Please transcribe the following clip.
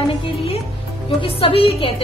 के लिए, क्योंकि सभी ये कहते